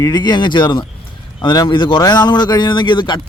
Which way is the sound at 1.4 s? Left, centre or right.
Left.